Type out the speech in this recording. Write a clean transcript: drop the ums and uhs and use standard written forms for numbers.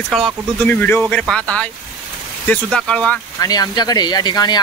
कळवा कुठून तुम्ही व्हिडिओ वगैरे पाहत आहात ते सुद्धा कळवा. आणि आमच्याकडे या ठिकाणी.